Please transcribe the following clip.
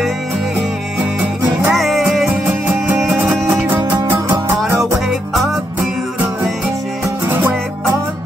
On a wave of mutilation, wave of.